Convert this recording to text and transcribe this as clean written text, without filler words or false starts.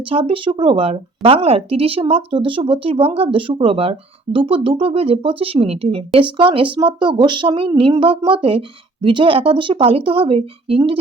26 শুক্রবার, বাংলার 30শে মাঘ 1432 বঙ্গাব্দ শুক্রবার দুপুর 2টো বেজে 25 মিনিটে। ইসকন স্মার্ত গোস্বামী নিম্বার্ক মতে বিজয় একাদশী পালিত হবে ইংরেজি।